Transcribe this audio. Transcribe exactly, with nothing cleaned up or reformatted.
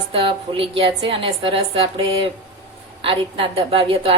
મસ્ત ફૂલી ગયા છે અને સરસ આપણે આ રીતના દબાવીએ તો.